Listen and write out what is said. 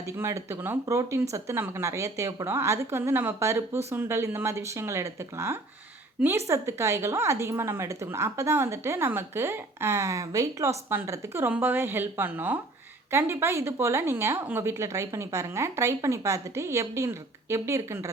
அதிகமாக எடுத்துக்கணும். புரோட்டீன் சத்து நமக்கு நிறைய தேவைப்படும். அதுக்கு வந்து நம்ம பருப்பு, சுண்டல் இந்த மாதிரி விஷயங்கள் எடுத்துக்கலாம். நீர் சத்து காய்களும் அதிகமாக நம்ம எடுத்துக்கணும். அப்போ தான் வந்துட்டு நமக்கு வெயிட் லாஸ் பண்ணுறதுக்கு ரொம்பவே ஹெல்ப் பண்ணும். கண்டிப்பாக இது போல் நீங்கள் உங்கள் வீட்டில் ட்ரை பண்ணி பாருங்கள். ட்ரை பண்ணி பார்த்துட்டு எப்படி இருக்குன்றதை.